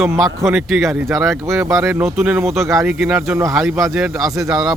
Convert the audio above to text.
মাখন একটি গাড়ি, যারা একেবারে নতুনের মতো গাড়ি কেনার জন্য হাই বাজেট আছে, যারা।